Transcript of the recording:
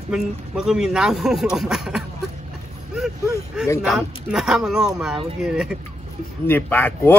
มันก็มีน้ำออกมา เรื่องกรรม น้ำมันออกมาเมื่อกี้เลย นี่ปากกู